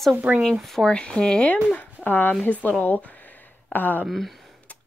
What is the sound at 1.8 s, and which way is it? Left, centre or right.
Speech, left.